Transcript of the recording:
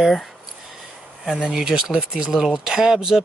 And then you just lift these little tabs up.